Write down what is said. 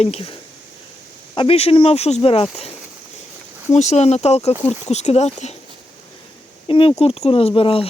А більше не мав що збирати. Мусила Наталка куртку скидати. І ми в куртку назбирали.